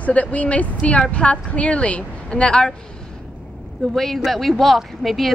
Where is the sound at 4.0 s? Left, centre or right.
Centre.